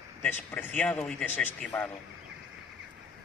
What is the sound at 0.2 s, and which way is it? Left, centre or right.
A man's voice, centre.